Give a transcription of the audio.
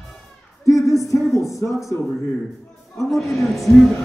Dude, this table sucks over here. I'm looking at you guys.